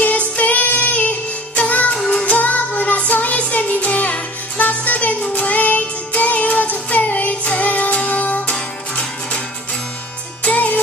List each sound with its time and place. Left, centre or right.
0.0 s music: left
8.5 s music: left
10.4 s music: left